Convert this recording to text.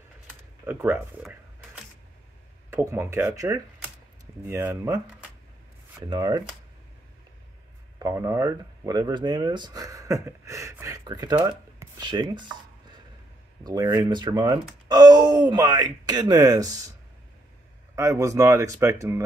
A Graveler. Pokemon Catcher. Yanma. Pinard. Ponard, whatever his name is. Kricketot. Shinx. Galarian Mr. Mime. Oh my goodness! I was not expecting